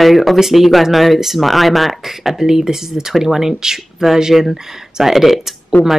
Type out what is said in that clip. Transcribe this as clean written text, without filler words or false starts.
Obviously you guys know this is my iMac. I believe this is the 21-inch version. So I edit all my